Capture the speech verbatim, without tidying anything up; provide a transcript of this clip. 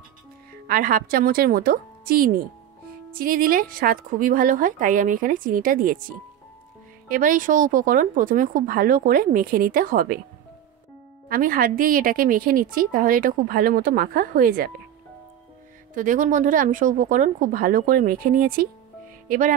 আর half চামচের মতো চিনি। চিনি দিলে স্বাদ খুবই ভালো হয়, তাই আমি এখানে চিনিটা দিয়েছি। এবার এই সব উপকরণ প্রথমে খুব ভালো করে মেখে নিতে হবে। আমি হাত দিয়েই এটাকে মেখে নিচ্ছি, তাহলে এটা খুব ভালো মতো মাখা হয়ে যাবে। তো দেখুন বন্ধুরা, আমি সব উপকরণ খুব ভালো করে মেখে নিয়েছি। এবার।